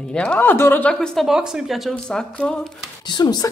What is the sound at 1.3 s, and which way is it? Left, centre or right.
Speech, centre.